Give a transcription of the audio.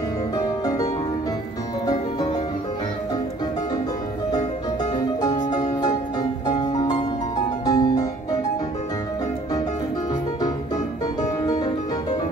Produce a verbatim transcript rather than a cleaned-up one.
(no speech)